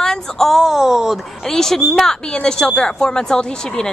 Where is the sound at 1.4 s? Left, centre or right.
Centre.